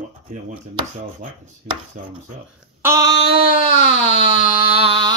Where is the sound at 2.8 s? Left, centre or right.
Centre.